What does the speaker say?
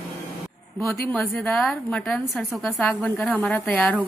बहुत ही मज़ेदार मटन सरसों का साग बनकर हमारा तैयार हो।